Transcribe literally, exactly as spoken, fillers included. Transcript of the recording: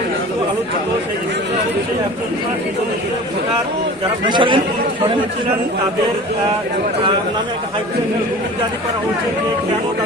আলোচিত সেই ইস্যুটা হচ্ছে একশো চুরাশি জন ভোটার যারা ছিলেন তাদের আহ, আহ, নামে একটা হাইকোর্টের রুল জারি করা হয়েছে যে কেন।